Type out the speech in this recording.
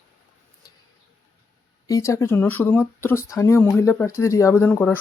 এই চাকরির জন্য শুধুমাত্র স্থানীয় মহিলা প্রার্থীদেরই আবেদন করার।